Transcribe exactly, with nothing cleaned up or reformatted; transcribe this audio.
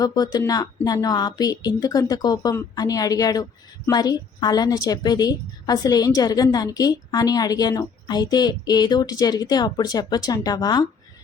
పోతున్నా నన్ను ఆపి ఎందుకంత కోపం అని అడిగాడు. మరి అలానే చెప్పేది, అసలు ఏం జరగని దానికి అని అడిగాను. అయితే ఏదో ఒకటి జరిగితే అప్పుడు చెప్పొచ్చు అంటావా?